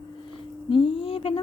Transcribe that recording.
นี่เป็นน้ำ